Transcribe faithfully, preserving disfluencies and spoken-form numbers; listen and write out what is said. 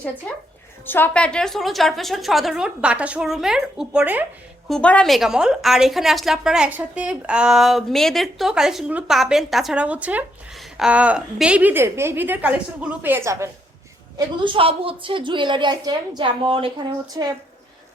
এসেছে। Shop address হলো চরফ্যাশন সদর রোড, বাটা শোরুমের উপরে, হুবারা মেগামল। আর এখানে আসলে আপনারা একসাথে আহ, মেয়েদের তো কালেকশনগুলো পাবেন, তাছাড়া হচ্ছে বেবিদের বেবিদের কালেকশনগুলো পেয়ে যাবেন। এগুলো সব হচ্ছে জুয়েলারি আইটেম, যেমন এখানে হচ্ছে।